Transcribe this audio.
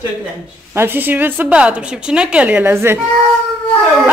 ما تمشيش بالصباط، تمشي بتشنكل. يلا زيد.